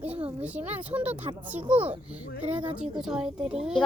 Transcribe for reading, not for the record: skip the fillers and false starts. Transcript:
여기서 보시면 손도 다치고 그래가지고 저희들이.